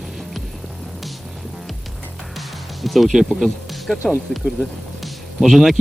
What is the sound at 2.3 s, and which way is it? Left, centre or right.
Music, centre.